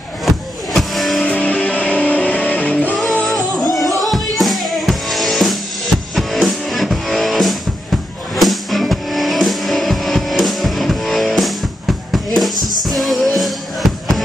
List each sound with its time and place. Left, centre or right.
0.7 s music: centre
1.2 s music: centre
3.3 s music: centre
12.6 s music: centre